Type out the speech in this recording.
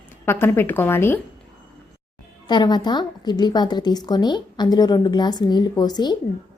పక్కన పెట్టుకోవాలి. తర్వాత ఒక ఇడ్లీ పాత్ర తీసుకొని అందులో 2 గ్లాసులు నీళ్లు పోసి.